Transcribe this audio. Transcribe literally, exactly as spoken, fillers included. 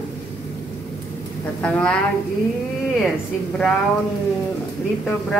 Datang lagi si Brown, Little Brown.